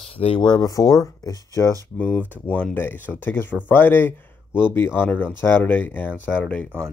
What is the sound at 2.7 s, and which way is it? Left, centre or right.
Speech, left.